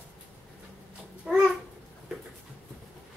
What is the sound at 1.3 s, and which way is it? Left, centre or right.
Babbling, centre.